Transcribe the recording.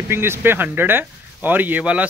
Shipping इस पे 100 है और ये वाला।